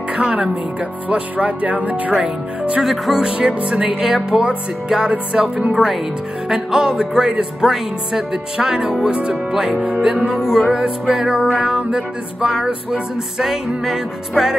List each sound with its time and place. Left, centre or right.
0.1 s speech: centre
2.8 s music: centre
5.3 s speech: centre
6.5 s music: centre
9.7 s speech: right
10.3 s music: centre